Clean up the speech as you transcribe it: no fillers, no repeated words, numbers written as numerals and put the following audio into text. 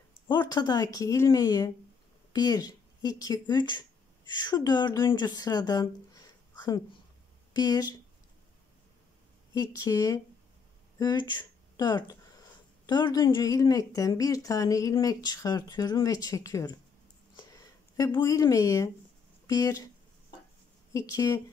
Ortadaki ilmeği 1 2 3 şu dördüncü sıradan bakın 1 2 3 4 dördüncü ilmekten bir tane ilmek çıkartıyorum ve çekiyorum. Ve bu ilmeği 1 2.